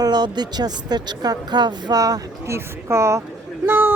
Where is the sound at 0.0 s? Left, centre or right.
Right.